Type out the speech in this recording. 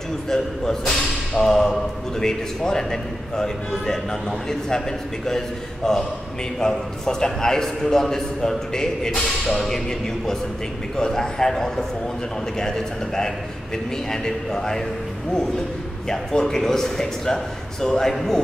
Choose the person who the weight is for, and then it goes there. Now normally this happens because the first time I stood on this today, it gave me a new person thing because I had all the phones and all the gadgets and the bag with me, and I moved, yeah, 4 kilos extra. So I moved.